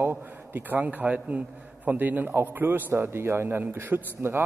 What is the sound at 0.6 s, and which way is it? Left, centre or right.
A man's voice, right.